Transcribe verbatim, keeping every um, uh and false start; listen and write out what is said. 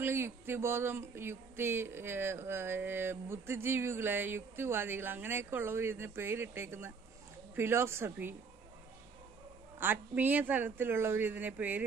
യുക്തിബോധം, യുക്തി, ബുദ്ധിജീവികളെ, യുക്തിവാദികൾ, അങ്ങനെയൊക്കെ ഉള്ളവർ ഇതിന് പേരിട്ടേക്കുന്ന ഫിലോസഫി, ആത്മീയ തലത്തിലുള്ളവർ ഇതിനെ പേര്.